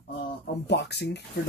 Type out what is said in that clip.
Unboxing for